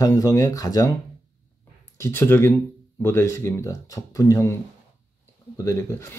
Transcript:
탄성의 가장 기초적인 모델식입니다. 적분형 모델이고요.